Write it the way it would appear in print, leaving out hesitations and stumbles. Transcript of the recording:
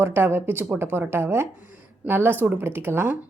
பரோட்டாவை, பிச்சு போட்ட பரோட்டாவை நல்லா சூடுபடுத்திக்கலாம்.